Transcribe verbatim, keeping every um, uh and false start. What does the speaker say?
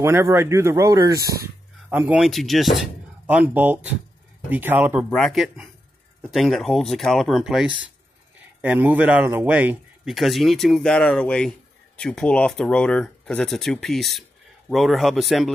Whenever I do the rotors, I'm going to just unbolt the caliper bracket, the thing that holds the caliper in place, and move it out of the way, because you need to move that out of the way to pull off the rotor, because it's a two-piece rotor hub assembly.